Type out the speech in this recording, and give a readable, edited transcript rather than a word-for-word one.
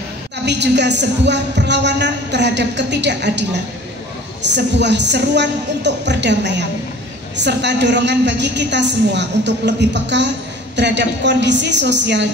Tapi juga sebuah perlawanan terhadap ketidakadilan, sebuah seruan untuk perdamaian, serta dorongan bagi kita semua untuk lebih peka terhadap kondisi sosial.